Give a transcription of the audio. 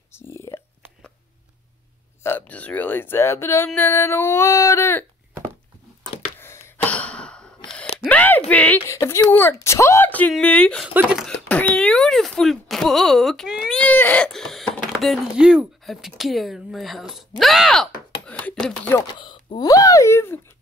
Yeah. I'm just really sad that I'm not out of water. Maybe if you weren't taunting me like this beautiful book, then you have to get out of my house now! And if you don't leave,